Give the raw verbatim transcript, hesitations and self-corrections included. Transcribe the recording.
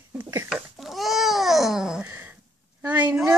Girl. I know.